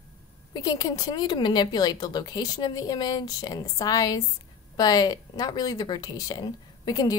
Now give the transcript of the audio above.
We can continue to manipulate the location of the image and the size, but not really the rotation. We can do